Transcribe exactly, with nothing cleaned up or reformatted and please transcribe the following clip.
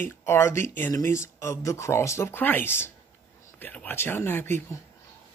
Are the enemies of the cross of Christ. You gotta watch out now, people.